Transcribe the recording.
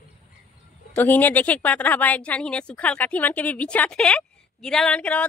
तो हिने देखे के पात रहा एक झन हिने सुखल काठी मन के भी बिछा थे गिरल मन के।